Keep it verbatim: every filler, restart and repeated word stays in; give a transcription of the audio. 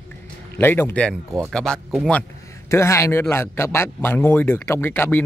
Lấy đồng tiền của các bác cũng ngon. Thứ hai nữa là các bác mà ngồi được trong cái cabin.